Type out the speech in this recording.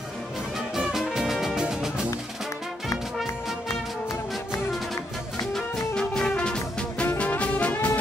(no speech)